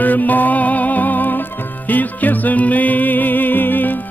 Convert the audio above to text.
Ma, he's kissing me.